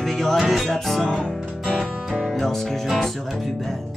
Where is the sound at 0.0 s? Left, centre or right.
Centre.